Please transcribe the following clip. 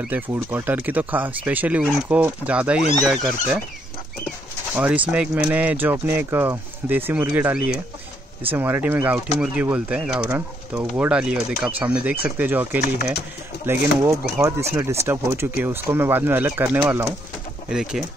करते हैं फूड को। टर्की तो स्पेशली उनको ज़्यादा ही एंजॉय करते हैं। और इसमें एक मैंने जो अपनी एक देसी मुर्गी डाली है, जिसे मराठी में गावठी मुर्गी बोलते हैं, गावरान, तो वो डाली है। देखो आप सामने देख सकते हैं जो अकेली है, लेकिन वो बहुत इसमें डिस्टर्ब हो चुकी है, उसको मैं बाद में अलग करने वाला हूँ। ये देखिए।